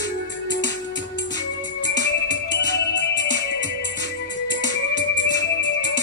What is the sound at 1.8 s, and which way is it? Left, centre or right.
Music, left.